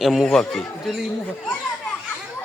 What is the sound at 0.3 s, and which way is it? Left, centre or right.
Speech, centre.